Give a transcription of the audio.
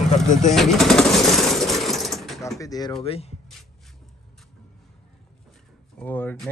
कर देते हैं अभी, काफ़ी देर हो गई। और।